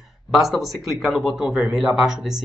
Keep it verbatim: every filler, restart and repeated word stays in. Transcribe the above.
Basta você clicar no botão vermelho abaixo desse